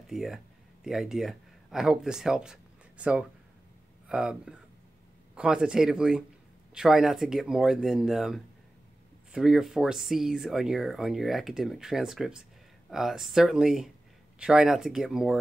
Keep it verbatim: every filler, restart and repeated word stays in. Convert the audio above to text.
The, uh, the idea. I hope this helped. So um, quantitatively, try not to get more than um, three or four C's on your on your academic transcripts. Uh, certainly, try not to get more.